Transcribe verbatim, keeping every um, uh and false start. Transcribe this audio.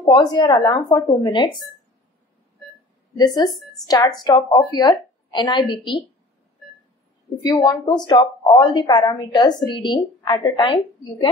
Pause your alarm for two minutes. This is start stop of your N I B P. If you want to stop all the parameters reading at a time, you can.